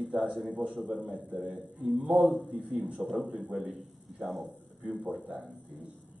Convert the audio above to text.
Se mi posso permettere, in molti film, soprattutto in quelli, diciamo, più importanti,